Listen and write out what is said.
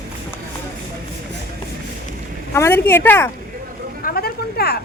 আমাদের কি এটা? আমাদের কোনটা?